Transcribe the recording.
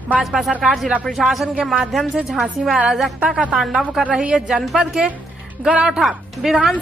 भाजपा सरकार जिला प्रशासन के माध्यम से झांसी में अराजकता का तांडव कर रही है। जनपद के गरौठा विधान।